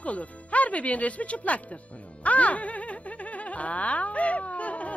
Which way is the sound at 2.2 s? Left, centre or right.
Left.